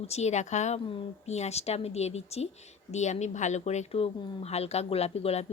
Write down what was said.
কুচিয়ে রাখা পেঁয়াজটা আমি দিয়ে দিচ্ছি। দিয়ে আমি ভালো করে একটু হালকা গোলাপি গোলাপি।